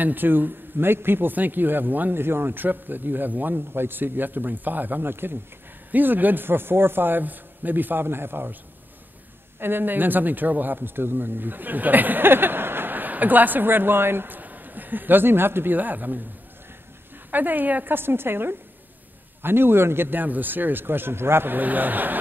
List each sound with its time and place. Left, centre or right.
0.0 s a man's voice: right
5.9 s a man's voice: right
9.6 s a man's voice: right
17.3 s a man's voice: right
21.5 s a man's voice: right